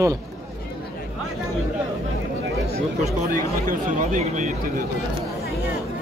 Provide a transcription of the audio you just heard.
Bu qo'chqor 24 so'radi, 27 dedi.